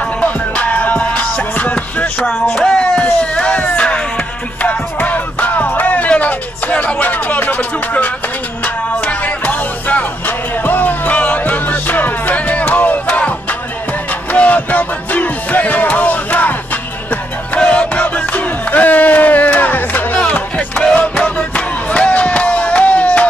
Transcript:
We on our way to club number 2, cuz. Setting hoes out. Club number 2, setting hoes out. Club number 2, setting hoes out. Club number 2. Hey! Club number 2.